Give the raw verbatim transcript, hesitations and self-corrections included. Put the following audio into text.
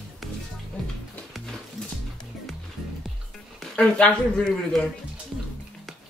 And it's actually really, really good.